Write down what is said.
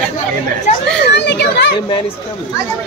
Hey man is coming.